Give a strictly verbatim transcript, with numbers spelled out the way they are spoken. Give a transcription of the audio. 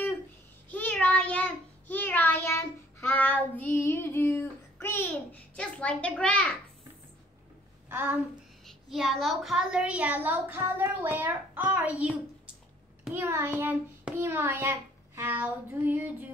Here I am, here I am, how do you do? Green, just like the grass. Um, yellow color, yellow color, where are you? Here I am, here I am, how do you do?